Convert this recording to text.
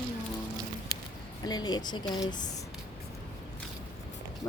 Lemon. Maliliit siya, guys.